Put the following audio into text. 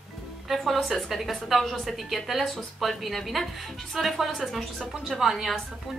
refolosesc, adică să dau jos etichetele, să o spăl bine, bine și să o refolosesc, nu știu, să pun ceva în ea, să pun